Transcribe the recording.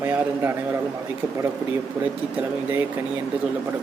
அம்மையார் என்று அனைவராலும் அழைக்கப்படக்கூடிய புரட்சி தலைவர் இதயக்கனி என்று சொல்லப்படும்.